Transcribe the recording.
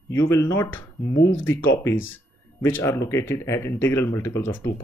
You will not move the copies which are located at integral multiples of 2 pi.